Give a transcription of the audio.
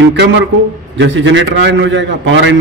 Incomer को जैसे generator on हो जाएगा, पावर।